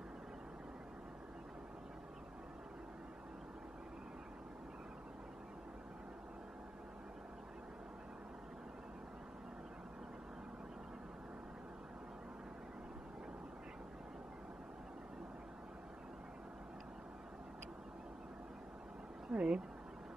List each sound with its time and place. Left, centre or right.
19.3 s speech: right